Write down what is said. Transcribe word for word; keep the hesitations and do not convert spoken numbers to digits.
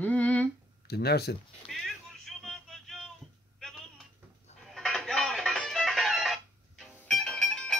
Dinlersin. Bir kurşun atacağım ben. Devam edelim.